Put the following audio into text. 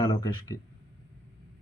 లోకేష్కి.